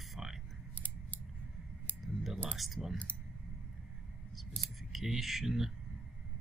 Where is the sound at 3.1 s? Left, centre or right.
Left.